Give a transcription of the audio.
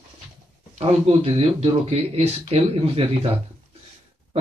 Algo de lo que es él en realidad.